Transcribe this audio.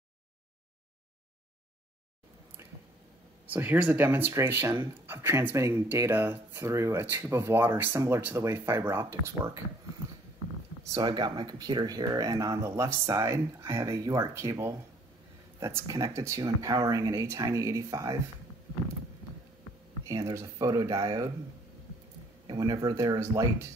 So here's a demonstration of transmitting data through a tube of water similar to the way fiber optics work. So I've got my computer here, and on the left side, I have a UART cable that's connected to and powering an ATtiny85. And there's a photodiode. And whenever there is light